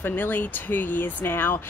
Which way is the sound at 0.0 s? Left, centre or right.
Left.